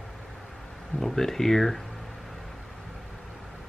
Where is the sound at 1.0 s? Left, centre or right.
Centre.